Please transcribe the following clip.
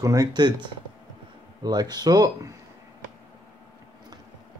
Connected like so.